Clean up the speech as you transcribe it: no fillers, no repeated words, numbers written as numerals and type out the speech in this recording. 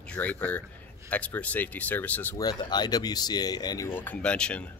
Draper, Expert Safety Services. We're at the IWCA annual convention.